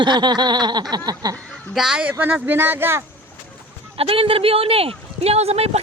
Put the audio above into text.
Gaya pa nas binaga. Atong interview ni. Nya sa may.